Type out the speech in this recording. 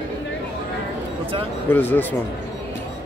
What's that? What is this one?